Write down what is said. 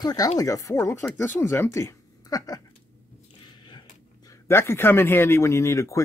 Looks like I only got 4. Looks like this one's empty. That could come in handy when you need a quick